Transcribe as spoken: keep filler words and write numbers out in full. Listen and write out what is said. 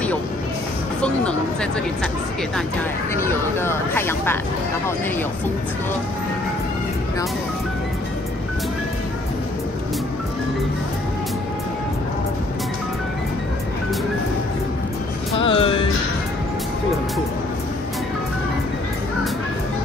有风能在这里展示给大家。那里有一个太阳板，然后那里有风车，然后。嗨，这个很酷。